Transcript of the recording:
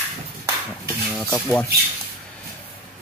Khung carbon.